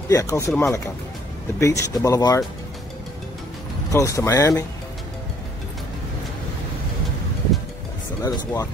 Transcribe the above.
Yeah, close to the Malecon. The beach, the boulevard. Close to Miami. So let us walk